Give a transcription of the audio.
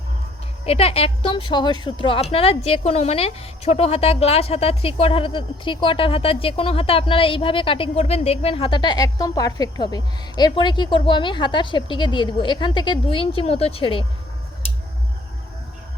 এটা একদম সহজ সূত্র। আপনারা যে কোনো মানে ছোটো হাতা, গ্লাস হাতা, থ্রি কোয়ার্টার হাতা, যে কোনো হাতা আপনারা এইভাবে কাটিং করবেন, দেখবেন হাতাটা একদম পারফেক্ট হবে। এরপরে কি করব, আমি হাতার শেপটিকে দিয়ে দিব এখান থেকে 2 ইঞ্চি মতো ছেড়ে।